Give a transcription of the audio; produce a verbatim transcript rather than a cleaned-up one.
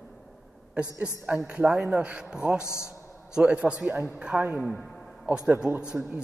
Es ist ein kleiner Spross, so etwas wie ein Keim aus der Wurzel.